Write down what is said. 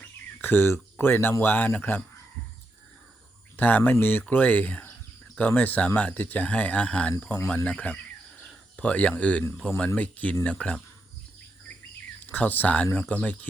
คือกล้วยน้ำว้านะครับ ถ้าไม่มีกล้วย ก็ไม่สามารถที่จะให้อาหารพวกมันนะครับ เพราะอย่างอื่นพวกมันไม่กินนะครับ ข้าวสารมันก็ไม่กิน